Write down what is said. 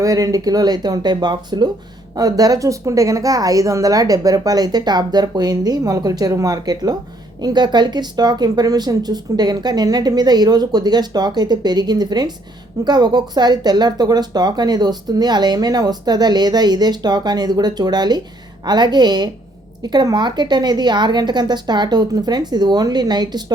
22 కిలోలు అయితే ఉంటాయి బాక్సులు. ధర చూసుకుంటే కనుక 570 రూపాయలు అయితే టాప్ ధర పోయింది మొలకల చెరువు మార్కెట్లో. ఇంకా కలికిరి స్టాక్ ఇన్ఫర్మేషన్ చూసుకుంటే కనుక నిన్నటి మీద ఈరోజు కొద్దిగా స్టాక్ అయితే పెరిగింది ఫ్రెండ్స్. ఇంకా ఒక్కొక్కసారి తెల్లారితో కూడా స్టాక్ అనేది వస్తుంది. అలా ఏమైనా వస్తుందా లేదా ఇదే స్టాక్ అనేది కూడా చూడాలి. అలాగే ఇక్కడ మార్కెట్ అనేది 6 గంటలకంతా స్టార్ట్ అవుతుంది ఫ్రెండ్స్. ఇది ఓన్లీ నైట్ stock.